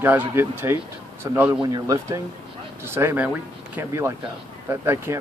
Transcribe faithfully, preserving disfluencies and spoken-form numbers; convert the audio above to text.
Guys are getting taped. It's another when you're lifting to say, hey, man, we can't be like that. That, that can't.